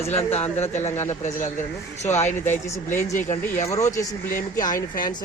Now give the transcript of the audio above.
ప్రజలంతా, ఆంధ్ర తెలంగాణ ప్రజలందరూ. సో ఆయన దయచేసి బ్లేమ్ చేయకండి. ఎవరో చేసిన బ్లేమ్ కి ఆయన ఫ్యాన్స్.